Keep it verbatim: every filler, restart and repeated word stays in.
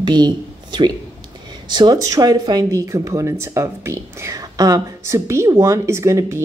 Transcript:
B three. So let's try to find the components of B. Um, so B one is going to be